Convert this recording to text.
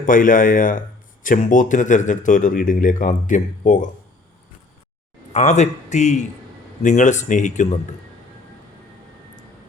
പൈലായ ചെമ്പോത്തിനെ തിരഞ്ഞെടുത്ത ഒരു റീഡിങ്ങിലേക്ക് ആദ്യം പോകാം. ആ വ്യക്തി നിങ്ങളെ സ്നേഹിക്കുന്നുണ്ട്.